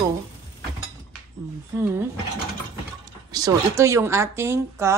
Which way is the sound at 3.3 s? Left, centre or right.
Centre.